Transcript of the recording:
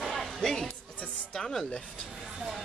These, it's a Stannah lift.